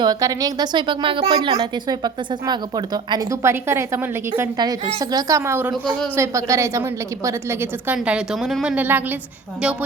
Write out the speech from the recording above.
कारण एकदा स्वयंपाक मागं पडला ना, ते स्वयंपाक तसंच मागं पडतो आणि दुपारी करायचा म्हणलं की कंटाळ येतो. सगळं काम आवरून स्वयंपाक करायचा म्हटलं की परत लगेचच कंटाळ येतो. म्हणून म्हणलं लागलीच देवपूजा.